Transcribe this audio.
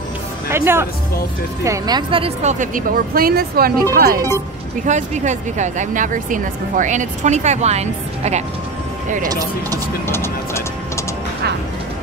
Max bet is $12.50. Okay, max bet is $12.50, but we're playing this one because I've never seen this before, and it's 25 lines. Okay, there it is. You can also use the spin button on that side. Ah.